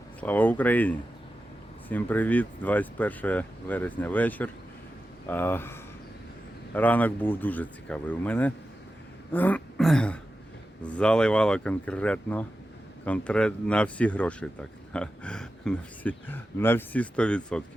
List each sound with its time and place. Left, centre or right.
0.2 s speech: centre
6.7 s speech: centre